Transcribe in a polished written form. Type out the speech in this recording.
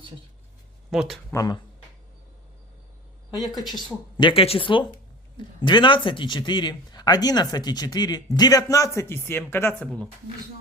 Вот, мама. А яке число? Яке число? 12,4, 11,4, 19,7. Когда це було? Не знаю.